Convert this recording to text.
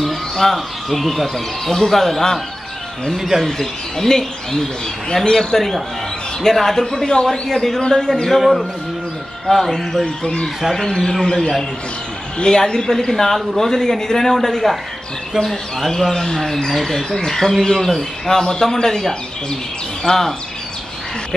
ఒగ్గు కథలు. ఒగ్గు కథలు అన్నీ జరుగుతాయి. అన్నీ జరుగుతాయి. అన్నీ చెప్తారు. ఇక రాత్రిపూట ఇక ఎవరికి ఇక నిద్ర ఉండదు, ఇక నిద్రపోరు. 99% నిద్ర ఉండదు యాదగిరిపల్లికి. ఇక యాదగిరిపల్లికి 4 రోజులు ఇక నిద్రనే ఉండదు. ఇక మొత్తం ఆదివారం నైట్ అయితే మొత్తం నిద్ర ఉండదు. మొత్తం ఉండదు ఇక.